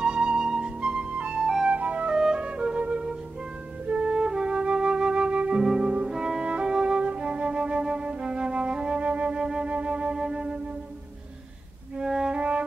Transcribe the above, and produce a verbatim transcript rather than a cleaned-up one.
(no speech)